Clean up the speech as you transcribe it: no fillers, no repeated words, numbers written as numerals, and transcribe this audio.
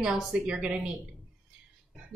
Else that you're going to need.